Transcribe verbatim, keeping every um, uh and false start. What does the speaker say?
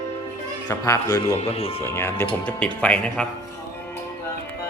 สภาพโดยรวมก็ดูสวยงาม เดี๋ยวผมจะปิดไฟนะครับ